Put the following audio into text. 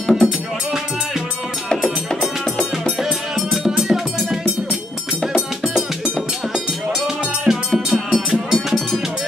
Llorona, llorona, llorona, no llores más. Ave María Pelencho, qué manera de llorar. Llorona, llorona, llorona, no llores.